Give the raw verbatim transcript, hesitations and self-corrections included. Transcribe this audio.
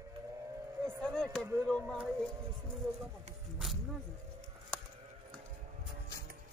Ben sanarken böyle olmayı iyisini yollamak istiyorum. Bilmez mi?